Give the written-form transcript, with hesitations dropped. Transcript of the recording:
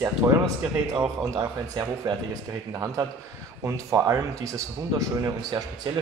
Sehr teures Gerät auch und auch ein sehr hochwertiges Gerät in der Hand hat und vor allem dieses wunderschöne und sehr spezielle.